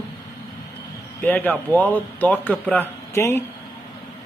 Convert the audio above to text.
Pega a bola, toca pra quem?